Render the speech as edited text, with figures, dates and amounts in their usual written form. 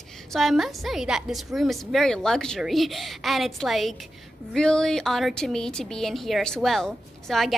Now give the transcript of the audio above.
So I must say that this room is very luxury and it's like really honored to me to be in here as well. So I